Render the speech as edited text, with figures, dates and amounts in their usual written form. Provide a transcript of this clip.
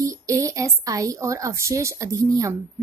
ASI और अवशेष अधिनियम।